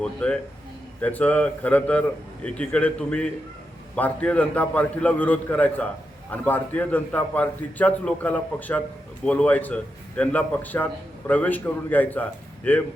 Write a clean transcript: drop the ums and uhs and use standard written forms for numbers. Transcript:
होतंय त्याचं खरं तर एकीकडे तुम्ही भारतीय जनता पार्टीला विरोध करायचा आणि भारतीय जनता पार्टीच्याच लोकाला पक्षात बोलवायचं, त्यांना पक्षात प्रवेश करून घ्यायचा, हे.